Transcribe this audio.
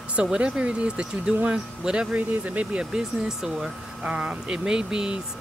So whatever it is that you're doing, whatever it is, it may be a business or it may be